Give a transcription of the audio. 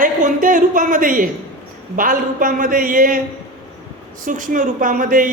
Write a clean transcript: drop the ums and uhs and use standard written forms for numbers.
कोणत्याही रूपामध्ये ये, बाल रूपामध्ये ये, सूक्ष्म रूपामध्ये.